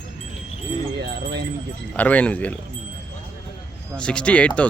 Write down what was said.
68,000, 68,000.